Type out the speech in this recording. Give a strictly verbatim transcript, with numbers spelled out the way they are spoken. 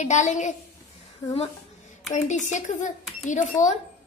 डालेंगे हम twenty six zero four.